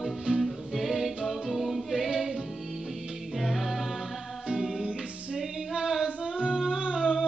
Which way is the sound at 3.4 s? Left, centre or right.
Centre.